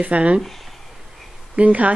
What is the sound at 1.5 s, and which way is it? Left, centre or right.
Speech, right.